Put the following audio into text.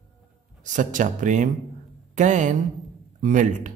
Sacha Prem, can melt.